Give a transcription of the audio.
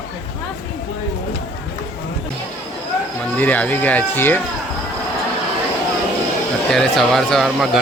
મંદિરે આવી ગયા છીએ. અત્યારે સવાર સવારમાં.